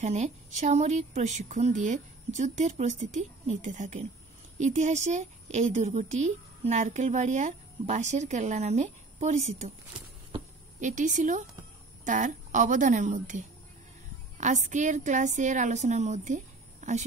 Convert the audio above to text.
এখানে সামরিক প্রশিক্ষণ দিয়ে যুদ্ধের প্রস্তুতি নিতে থাকেন। ইতিহাসে এই দুর্গটি নারকেলবাড়িয়া বাঁশের কেল্লা নামে পরিচিত। এটি ছিল তার অবদানের মধ্যে। আজকের ক্লাসের আলোচনার মধ্যে।